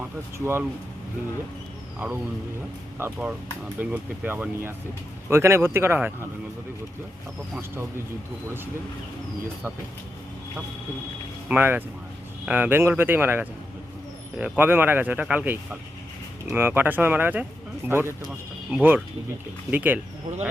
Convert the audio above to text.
মাথার চোয়াল ভেঙে যায়, আরও ইনজুরি হয়। তারপর বেঙ্গল পেতে আবার নিয়ে আসে। ওইখানে ভর্তি করা হয়? হ্যাঁ, বেঙ্গল পেতে ভর্তি হয়। তারপর 5টা অবধি যুদ্ধ করেছিলেন নিজের সাথে, তারপর তিনি মারা গেছে। মারা গেছে। বেঙ্গল পেতেই মারা গেছে। কবে মারা গেছে ওটা? কালকেই? কালকে। কটার সময় মারা গেছে? ভোর? 4:30, 5টা। ভোর? বিকেল। বিকেল।